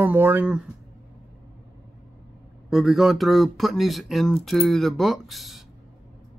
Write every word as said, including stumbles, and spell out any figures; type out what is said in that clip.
Morning, we'll be going through putting these into the books.